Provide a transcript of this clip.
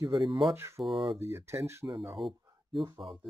You very much for the attention, and I hope you found this.